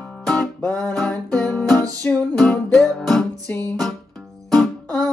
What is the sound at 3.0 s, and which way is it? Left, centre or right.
Music, centre.